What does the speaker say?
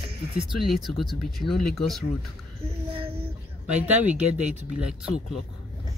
It is too late to go to beach. You know Lagos Road. By the time we get there, it will be like 2 o'clock.